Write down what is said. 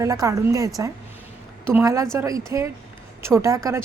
काढून घ्यायचा आहे. तुम्हाला जर इथे छोट्या आकाराचे.